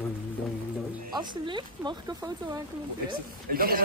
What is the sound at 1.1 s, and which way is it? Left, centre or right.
Speech, centre.